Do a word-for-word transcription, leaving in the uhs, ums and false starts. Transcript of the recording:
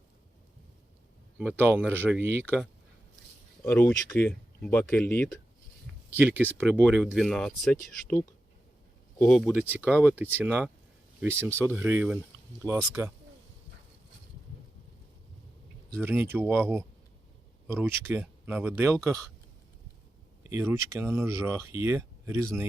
Метал нержавійка, ручки бакеліт, кількість приборів дванадцять штук. Кого буде цікавити, ціна вісімсот гривень. Будь ласка, зверніть увагу, ручки на виделках і ручки на ножах. Є різниця.